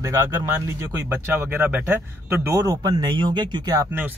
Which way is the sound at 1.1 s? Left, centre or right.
Right.